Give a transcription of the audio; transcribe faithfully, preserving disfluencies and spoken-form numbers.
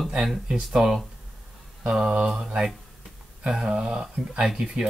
And install uh, like uh, I give you.